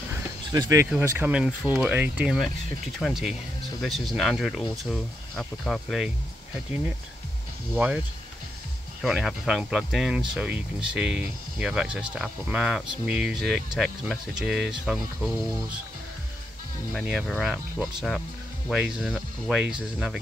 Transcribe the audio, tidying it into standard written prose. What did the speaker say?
So this vehicle has come in for a DMX 5020. So this is an Android Auto Apple CarPlay head unit, wired. Currently have the phone plugged in, so you can see you have access to Apple Maps, music, text messages, phone calls, and many other apps, WhatsApp, Waze as a